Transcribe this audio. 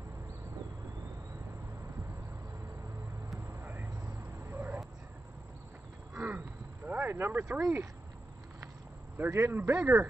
All right, number 3. They're getting bigger.